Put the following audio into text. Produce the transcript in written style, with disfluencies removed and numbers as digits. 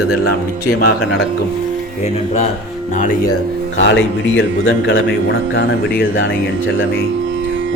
இதெல்லாம் நிச்சயமாக நடக்கும். ஏனென்றால் நாளைய காலை விடியல் புதன்கிழமை உனக்கான விடியல் தானே என் செல்லமே.